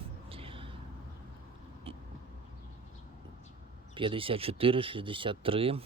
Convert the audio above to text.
54, 63.